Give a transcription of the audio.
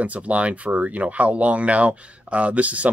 Offensive line for, you know, how long now. This is